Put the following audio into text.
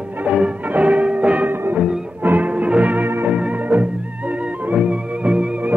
(no speech)